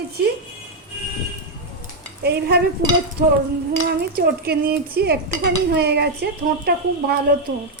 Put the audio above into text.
এইভাবে পুরো থোড় আমি চটকে নিয়েছি, একটুখানি হয়ে গেছে। থোঁড়টা খুব ভালো থোঁড়।